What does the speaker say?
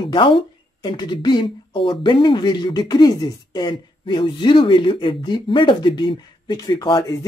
Down into the beam, our bending value decreases and we have zero value at the mid of the beam, which we call as the